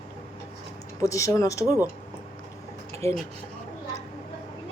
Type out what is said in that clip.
25 টাকা নষ্ট করবো, খেয়ে নি।